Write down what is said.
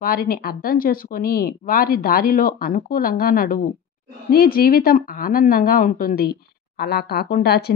వారిని అర్థం చేసుకొని వారి దారిలో అనుకూలంగా నడువు. నీ జీవితం ఆనందంగా ఉంటుంది. అలా కాకుండా చిన్న